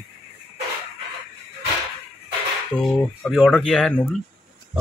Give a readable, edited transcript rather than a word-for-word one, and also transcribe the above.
तो अभी ऑर्डर किया है नूडल।